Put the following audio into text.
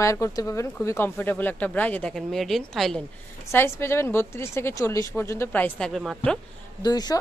Wire করতে পারবেন, খুবই কমফোর্টেবল একটা ব্রা। যে দেখেন made in Thailand, size পেয়ে যাবেন 32 থেকে 40 পর্যন্ত, প্রাইস থাকবে মাত্র 200।